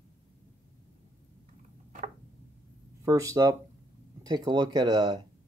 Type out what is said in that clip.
First up, take a look at a